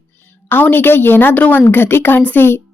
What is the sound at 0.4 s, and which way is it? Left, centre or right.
A woman's voice, left.